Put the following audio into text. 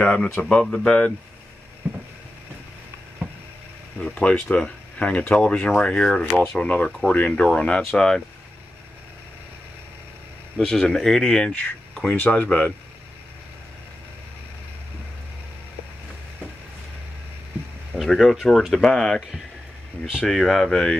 Cabinets above the bed. There's a place to hang a television right here. There's also another accordion door on that side. This is an 80-inch queen size bed. As we go towards the back, you can see you have a